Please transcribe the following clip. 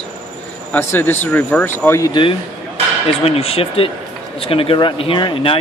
I said this is reverse. All you do is when you shift it, it's going to go right in here, and now